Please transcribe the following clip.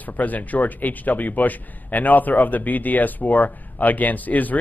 For President George H.W. Bush and author of the BDS War Against Israel.